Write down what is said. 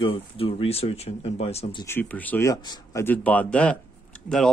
Go do research and buy something cheaper. So yeah, I did buy that. That.